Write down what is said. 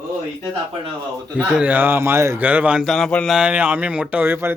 हो, इथेच आपण होतो ना. इथे हा माझ्या घर बांधताना पण नाही आणि आम्ही मोठा होईपर्यंत.